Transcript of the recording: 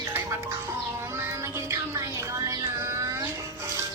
ไขมัน อ๋อ มากินข้าวมาอย่ายอนเลยนะ